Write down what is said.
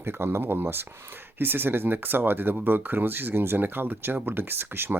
Pek anlamı olmaz. Hisse senedinde kısa vadede bu bölge kırmızı çizginin üzerine kaldıkça buradaki sıkışma.